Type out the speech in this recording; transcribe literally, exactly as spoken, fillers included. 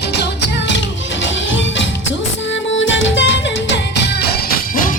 దోచావు, చూసాము నందనందన.